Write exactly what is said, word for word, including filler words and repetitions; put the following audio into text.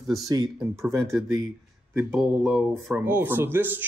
The seat and prevented the, the Bolo from... from Oh, so this